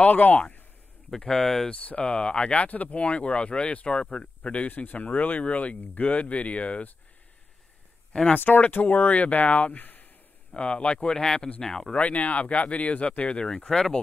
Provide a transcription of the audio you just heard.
All gone, because I got to the point where I was ready to start producing some really, really good videos. And I started to worry about like what happens now. Right now, I've got videos up there that are incredible.